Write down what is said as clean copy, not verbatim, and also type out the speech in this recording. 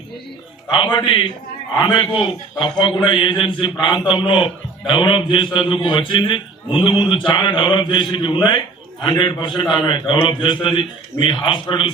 కాబట్టి ఆమెకు తప్పకుండా ఏజెన్సీ ప్రాంతంలో డెవలప్ చేసేందుకు వచ్చింది. ముందు ముందు చాలా డెవలప్ చేసేవి ఉన్నాయి. 100% ఆమె డెవలప్ చేస్తుంది. మీ హాస్పిటల్.